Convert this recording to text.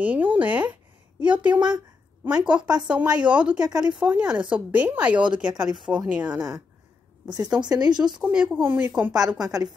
Né? E eu tenho uma encorpação maior do que a californiana. Eu sou bem maior do que a californiana. Vocês estão sendo injustos comigo, como me comparo com a californiana.